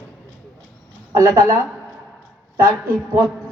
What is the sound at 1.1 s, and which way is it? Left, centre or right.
A man's voice, right.